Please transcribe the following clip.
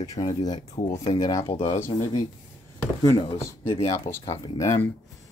They're trying to do that cool thing that Apple does, or maybe, who knows, maybe Apple's copying them.